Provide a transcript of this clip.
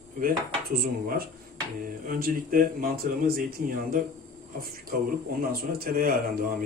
Ve tuzum var. Öncelikle mantarımı zeytinyağında hafif kavurup ondan sonra tereyağıyla devam.